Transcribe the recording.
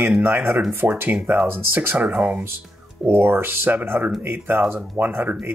914,600 homes or 708,100.